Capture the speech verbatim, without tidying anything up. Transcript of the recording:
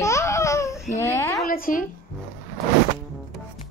হ্যাঁ বলেছি।